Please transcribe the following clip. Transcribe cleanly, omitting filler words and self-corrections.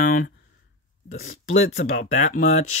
The split's about that much.